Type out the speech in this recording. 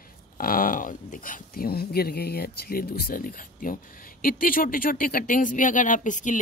दिखाती हूँ, गिर गई है, चलिए दूसरा दिखाती हूँ। इतनी छोटी छोटी कटिंग्स भी अगर आप इसकी।